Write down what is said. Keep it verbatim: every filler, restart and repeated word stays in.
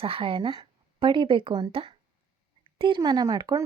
ಸಹಾಯನ ಪಡಿಬೇಕು ಅಂತ ತೀರ್ಮಾನ ಮಾಡ್ಕೊಂಡು.